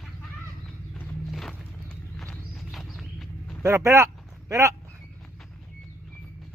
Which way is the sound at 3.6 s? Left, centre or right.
Right.